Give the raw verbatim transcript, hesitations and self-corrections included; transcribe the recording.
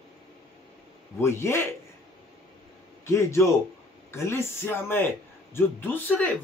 वो ये कि जो कलीसिया में जो दूसरे।